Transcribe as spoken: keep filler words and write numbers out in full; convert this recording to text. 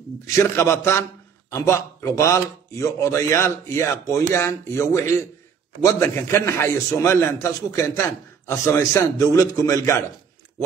Shir qabataan amba cuqaal iyo odayaal iyo aqoon-yahan iyo wixii waddankan ka naxaya Somaliland taas ku keentaan, aad samaysaan dowlad kumeel gaadha.